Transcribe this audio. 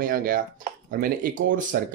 यहाँ गया और मैंने एक और सर्कल।